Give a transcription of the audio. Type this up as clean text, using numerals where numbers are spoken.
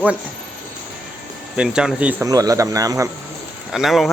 อ้วน เป็นเจ้าหน้าที่สำรวจระดับน้ำครับ นั่งลงครับ